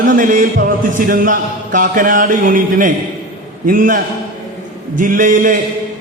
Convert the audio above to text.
നിലയിൽ പ്രവർത്തിച്ചിരുന്ന കാക്കനാട് യൂണിറ്റിനെ ഇന്ന് ജില്ലയിലെ